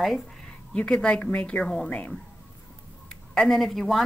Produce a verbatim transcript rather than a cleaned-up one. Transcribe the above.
You could like make your whole name. And then if you want